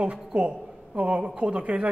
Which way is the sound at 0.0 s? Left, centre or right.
Right.